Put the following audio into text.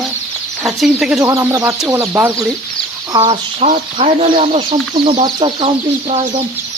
Hatching থেকে যখন আমরা বাচ্চাগুলো বার করি, আর ফাইনালি আমরা সম্পূর্ণ বাচ্চা কাউন্টিং প্রায় একদম।